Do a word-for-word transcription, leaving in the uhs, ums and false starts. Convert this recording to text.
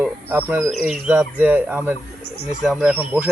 আপনার এই জাত যে আমের নিচে আমরা এখন বসে।